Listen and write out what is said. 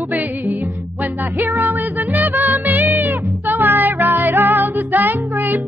Movie when the hero is never me. So I write all this angry.